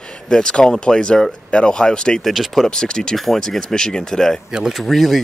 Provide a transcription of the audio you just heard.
That's calling the plays there at Ohio State that just put up 62 points against Michigan today. Yeah, looked really